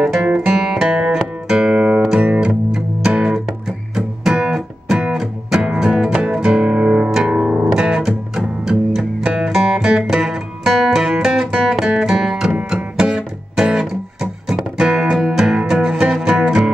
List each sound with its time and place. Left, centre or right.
0.6 s music: centre
3.3 s music: centre